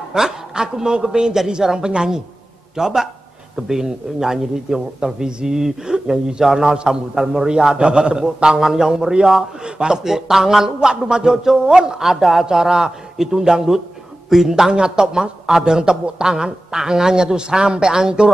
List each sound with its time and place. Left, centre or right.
0.1 s a man's voice: centre
7.7 s a man's voice: right
9.6 s a man's voice: right
10.0 s a man's voice: centre
10.9 s a man's voice: right
12.0 s a man's voice: centre